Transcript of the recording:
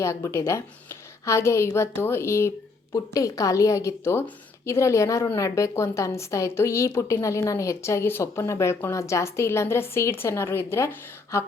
ಆಗಿಬಿಟ್ಟಿದೆ. ಹಾಗೆ ಇವತ್ತು ಈ ಪುಟ್ಟಿ ಖಾಲಿಯಾಗಿತ್ತು, ಇದರಲ್ಲಿ ಏನಾದ್ರು ನೆಡಬೇಕು ಅಂತ ಅನಿಸ್ತಾ ಇತ್ತು. ಈ ಪುಟ್ಟಿನಲ್ಲಿ ನಾನು ಹೆಚ್ಚಾಗಿ ಸೊಪ್ಪನ್ನು ಬೆಳ್ಕೊಳೋದು ಜಾಸ್ತಿ, ಇಲ್ಲಾಂದರೆ ಸೀಡ್ಸ್ ಏನಾದ್ರು ಇದ್ದರೆ.